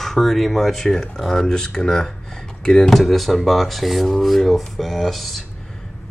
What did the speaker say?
Pretty much it. I'm just gonna get into this unboxing real fast.